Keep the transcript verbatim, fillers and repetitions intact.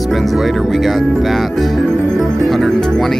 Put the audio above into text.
Spins later, we got that hundred twenty.